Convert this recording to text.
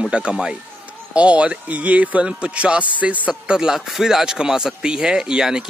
मोटा कमाई। और ये फिल्म 50 से 70 लाख फिर आज कमा सकती है, यानी कि।